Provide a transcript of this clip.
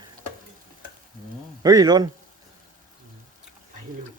เฮ้ยล้น ไปอยู่